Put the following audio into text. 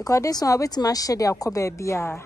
Because this one wobɛtumi ahyɛ de akɔ baabiara.